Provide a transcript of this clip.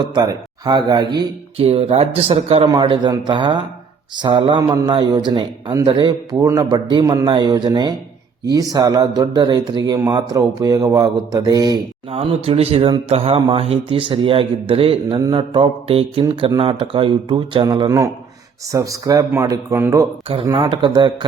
ಹಾಗಾಗಿ ರಾಜ್ಯ ಸರ್ಕಾರ ಮಾಡಿದಂತಹ ಸಾಲ ಮನ್ನಾ ಯೋಜನೆ, ಅಂದರೆ ಪೂರ್ಣ ಬಡ್ಡಿ ಮನ್ನಾ ಯೋಜನೆ, ಈ ಸಾಲ ದೊಡ್ಡ ರೈತರಿಗೆ ಮಾತ್ರ ಉಪಯೋಗವಾಗುತ್ತದೆ. ನಾನು ತಿಳಿಸಿದಂತಹ ಮಾಹಿತಿ ಸರಿಯಾಗಿದ್ದರೆ ನನ್ನ Top Tech in Karnataka YouTube ಚಾನಲನ್ನು ಸಬ್ಸ್ಕ್ರೈಬ್ ಮಾಡಿಕೊಂಡು ಕರ್ನಾಟಕದ.